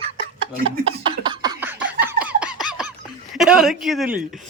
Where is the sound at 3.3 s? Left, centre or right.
Centre.